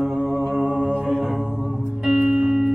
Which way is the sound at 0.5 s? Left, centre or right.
Right.